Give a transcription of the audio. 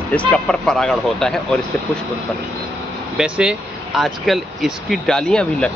इसका पर परागण होता है और इससे पुष्प उत्पन्न होता है। वैसे आजकल इसकी डालियां भी